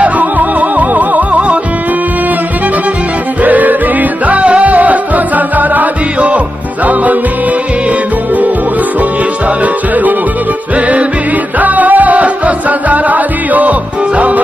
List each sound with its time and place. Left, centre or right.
0.0 s music: right
3.4 s music: right
4.3 s music: right
11.6 s music: right